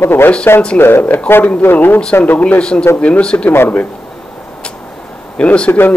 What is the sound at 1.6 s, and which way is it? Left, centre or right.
Speech, left.